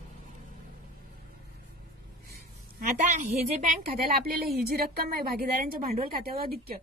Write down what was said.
आता हे जे बँक खात्याला आपल्याला ही जी रक्कम आहे भागीदारांच्या भांडवल खात्यावर अधिक्य.